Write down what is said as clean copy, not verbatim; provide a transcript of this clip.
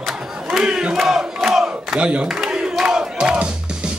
We want more! Ja, Jan. We want more!